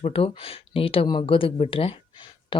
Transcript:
ಬಿಟ್ಟು ನೀಟಾಗಿ ಮಗ್ಗೋದಕ್ಕೆ ಬಿಟ್ಟರೆ.